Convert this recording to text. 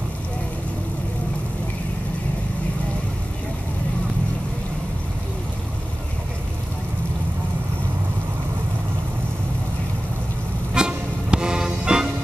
(no speech)